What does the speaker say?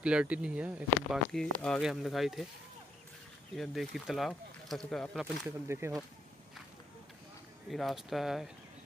Clarity नहीं है। एक बाकी आगे हम दिखाई थे, ये देखी तालाब अपना पंच सब देखे हो, ये रास्ता है।